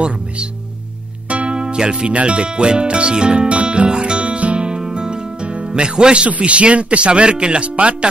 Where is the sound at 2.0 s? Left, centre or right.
Right.